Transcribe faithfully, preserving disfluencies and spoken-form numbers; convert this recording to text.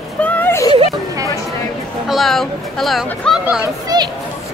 Bye. Okay. Hello. Hello. I can't Hello. fucking sit.